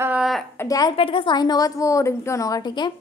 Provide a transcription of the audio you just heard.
Dial pad का sign होगा तो वो रिंगटोन होगा, ठीक है।